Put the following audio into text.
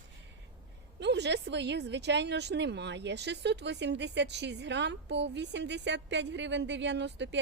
Ну, вже своїх, звичайно ж, немає. 686 грам по 85 гривень 95.